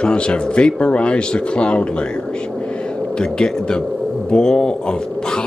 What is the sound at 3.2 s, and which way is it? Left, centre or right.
Speech, centre.